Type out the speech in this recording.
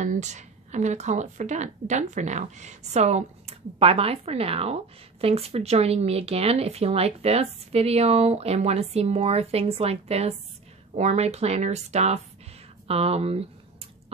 I'm going to call it for done for now. So bye-bye for now. Thanks for joining me again. If you like this video and want to see more things like this or my planner stuff,